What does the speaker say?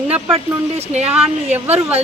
చిన్నప్పటి నుండి స్నేహాన్ని ఎవ్వరు.